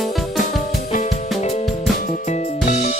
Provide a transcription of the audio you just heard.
(no speech)